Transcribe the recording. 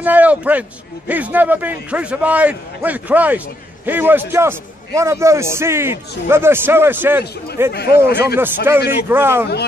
Nail prints. He's never been crucified with Christ. He was just one of those seeds that the sower said, it falls on the stony ground.